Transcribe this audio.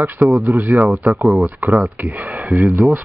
Так что вот, друзья, вот такой вот краткий видос.